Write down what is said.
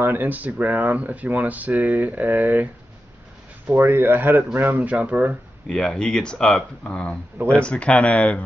On Instagram if you want to see a headed rim jumper. Yeah, he gets up. That's the kind of